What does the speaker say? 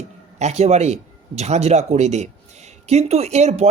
একেবারে ঝাঁঝরা করে দেয়। কিন্তু এরপর।